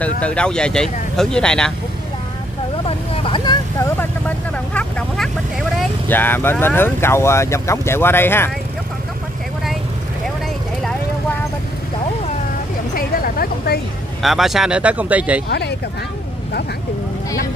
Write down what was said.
Từ đâu về chị? Hướng dưới này nè. Từ ở bên bển á, từ ở bên Đồng Tháp bên chạy qua đây. Dạ, bên hướng cầu Vàm Cống chạy qua đây ha. Dốc còn góc bên chạy qua đây, chạy lại qua bên chỗ cái dòng xây đó là tới công ty. À, ba xa nữa tới công ty chị? Ở đây cỡ khoảng chừng 5.